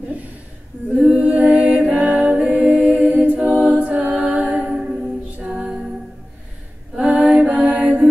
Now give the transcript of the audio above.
Lule, thou little tiny child. Bye bye.